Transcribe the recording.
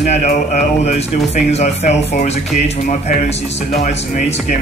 An adult, all those little things I fell for as a kid when my parents used to lie to me to get